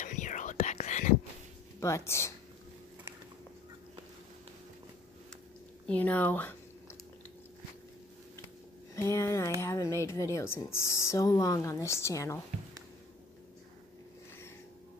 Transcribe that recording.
7-year-old back then. But, you know, man, I haven't made videos in so long on this channel.